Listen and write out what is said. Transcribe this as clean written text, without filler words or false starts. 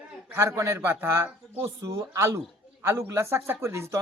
খারকনের পাতা, কচু, আলুগুলা চাক চাক করে দিয়েছি।